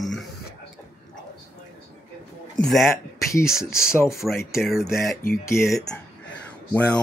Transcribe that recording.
That piece itself right there that you get, well,